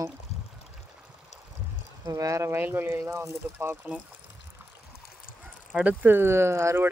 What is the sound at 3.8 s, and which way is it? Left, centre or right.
Speech, right.